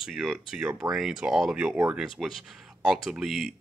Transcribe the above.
to your brain, to all of your organs, which ultimately